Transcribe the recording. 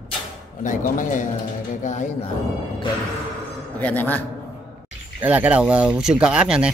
Ở đây có mấy cái ấy là ok. Ok anh em ha. Đây là cái đầu xương cao áp nha anh em.